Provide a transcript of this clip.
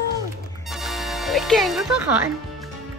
ไม่เก่งแล้วพ่อขออัน